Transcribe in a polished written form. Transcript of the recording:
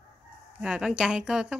Rồi con chào thầy cô các.